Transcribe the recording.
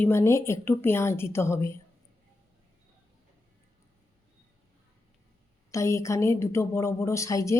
পরিমাণে একটু পেঁয়াজ দিতে হবে। তাই এখানে দুটো বড় বড় সাইজে।